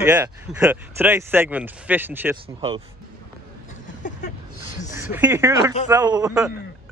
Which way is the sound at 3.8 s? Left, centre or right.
Left.